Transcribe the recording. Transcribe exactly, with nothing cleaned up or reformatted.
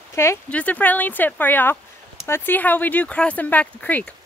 Okay, just a friendly tip for y'all. Let's see how we do crossing back the creek.